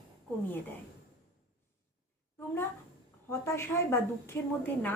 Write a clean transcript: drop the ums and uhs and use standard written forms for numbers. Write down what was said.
কমিয়ে দেয়। তোমরা হতাশায় বা দুঃখের মধ্যে না।